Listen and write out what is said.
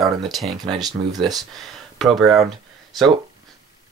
Down in the tank, and I just move this probe around. So.